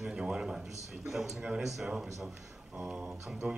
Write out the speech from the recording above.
영화를 만들 수 있다고 생각을 했어요. 그래서 감독님.